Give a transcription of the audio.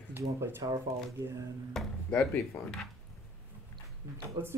Did you want to play Towerfall again? That'd be fun. Okay, let's do.